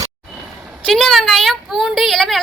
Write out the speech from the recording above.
சின்ன வெங்காயம், பூண்டு எல்லாமே.